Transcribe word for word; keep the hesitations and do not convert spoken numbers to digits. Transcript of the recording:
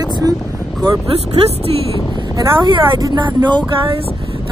To Corpus Christi. And out here, I did not know, guys,